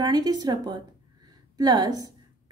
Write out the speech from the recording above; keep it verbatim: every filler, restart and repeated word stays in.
आणि तिसरं पद प्लस.